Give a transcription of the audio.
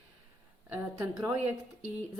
Ten projekt i